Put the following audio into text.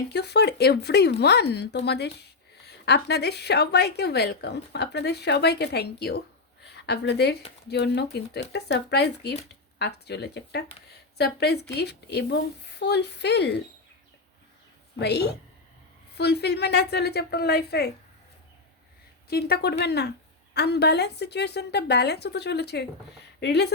You for everyone. আপনাদের সবাইকে welcome, আপনাদের সবাইকে thank you. আপনাদের জন্য কিন্তু একটা সারপ্রাইজ গিফট আসতে চলেছে, একটা সারপ্রাইজ গিফট এবং ফুলফিল ভাই, ফুলফিলমেন্ট আসতে চলেছে আপনার লাইফে। চিন্তা করবেন না, আনব্যালেন্স সিচুয়েশনটা ব্যালেন্স হতে চলেছে। রিলেশন।